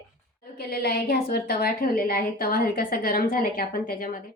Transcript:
चालू केलेला आहे, गॅसवर तवा ठेवलेला आहे. तवा हलकासा गरम झाला की आपण त्याच्यामध्ये.